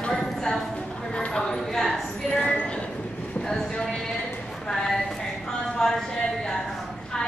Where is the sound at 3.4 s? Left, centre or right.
Centre.